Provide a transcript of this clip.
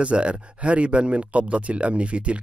الجزائر هاربا من قبضة الأمن في تلك.